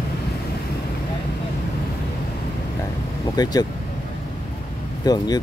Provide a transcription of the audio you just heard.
Đấy, một cây trực tưởng như.